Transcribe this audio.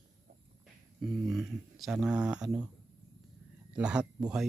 Sana ano, lahat buhay.